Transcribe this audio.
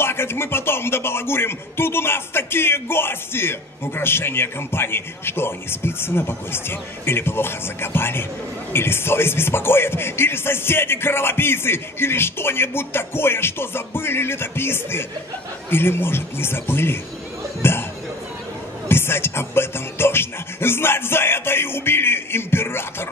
Плакать мы потом добалагурим. Тут у нас такие гости! Украшение компании. Что, не спится на погосте? Или плохо закопали? Или совесть беспокоит? Или соседи кровопийцы? Или что-нибудь такое, что забыли летописцы? Или, может, не забыли? Да. Писать об этом тошно. Знать, за это и убили император.